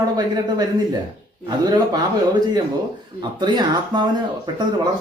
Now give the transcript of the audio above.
അവിടെ ഭയങ്കരമായിട്ട് വരുന്നില്ല. അതുവരെയുള്ള പാപം ഇളവ് ചെയ്യുമ്പോൾ അത്രയും ആത്മാവിന് പെട്ടെന്ന് വളർച്ച.